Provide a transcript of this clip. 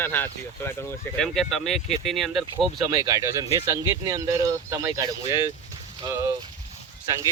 ના, સાચી વાત. થોડા ઘણું હશે. કેમ કે તમે ખેતીની અંદર ખૂબ સમય કાઢ્યો છે, મેં સંગીતની અંદર સમય કાઢ્યો. હું એ સંગીત.